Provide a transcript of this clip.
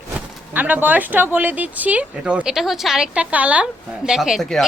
আমরা বয়সটাও বলে দিচ্ছি। এটা হচ্ছে আরেকটা কালার। দেখেন।